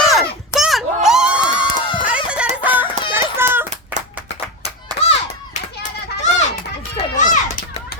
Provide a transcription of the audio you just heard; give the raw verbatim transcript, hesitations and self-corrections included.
골! 오! 잘했어, 잘했어, 잘했어. 다시 하자, 다시, 다시.